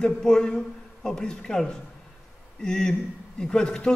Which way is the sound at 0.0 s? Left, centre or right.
Centre.